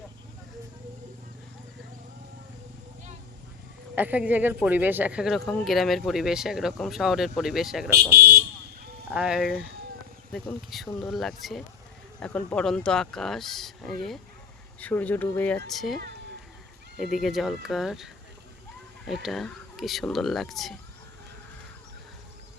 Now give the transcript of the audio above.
এক এক জায়গার পরিবেশ এক এক রকম, গ্রামের পরিবেশ একরকম, শহরের পরিবেশ একরকম। আর দেখুন কি সুন্দর লাগছে এখন পড়ন্ত আকাশ, এই যে সূর্য ডুবে যাচ্ছে, এদিকে জলকার, এটা কি সুন্দর লাগছে।